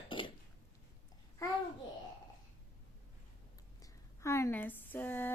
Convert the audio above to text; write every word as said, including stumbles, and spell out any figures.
Hangi? Her neyse.